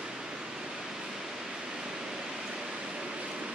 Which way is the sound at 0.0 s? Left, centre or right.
Centre.